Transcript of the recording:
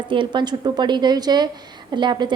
તેલ પણ છૂટું પડી ગયું છે, એટલે આપણે.